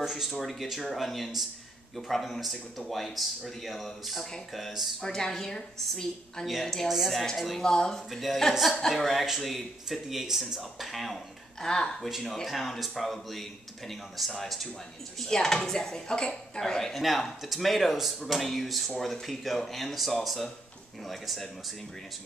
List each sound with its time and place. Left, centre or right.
0.0 s speech: centre
5.0 s speech: centre
6.4 s speech: centre
7.6 s speech: centre
8.1 s speech: centre
11.6 s speech: centre
12.0 s speech: centre
17.0 s speech: centre